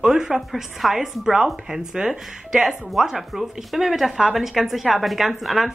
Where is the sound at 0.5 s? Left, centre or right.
Centre.